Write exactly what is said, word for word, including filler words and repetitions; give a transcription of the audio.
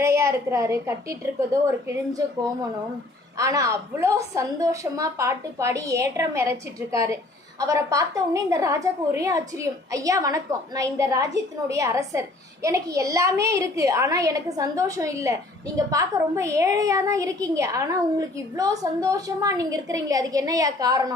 ஏழையாக இருக்கிறாரு, கட்டிட்டு இருக்கதோ ஒரு கிழிஞ்ச கோமணம். ஆனால் அவ்வளோ சந்தோஷமாக பாட்டு பாடி ஏற்றம் இறைச்சிட்டு இருக்காரு. அவரை பார்த்த உடனே இந்த ராஜாக்கு ஒரே ஆச்சரியம். ஐயா வணக்கம், நான் இந்த ராஜ்யத்தினுடைய அரசர், எனக்கு எல்லாமே இருக்குது, ஆனால் எனக்கு சந்தோஷம் இல்லை. நீங்கள் பார்க்க ரொம்ப ஏழையாக தான் இருக்கீங்க, ஆனால் உங்களுக்கு இவ்வளோ சந்தோஷமாக நீங்கள் இருக்கிறீங்களே, அதுக்கு என்னய்யா காரணம்?